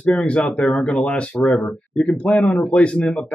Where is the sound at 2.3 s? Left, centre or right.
Centre.